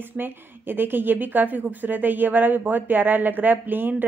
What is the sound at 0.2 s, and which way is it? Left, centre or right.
A woman's voice, right.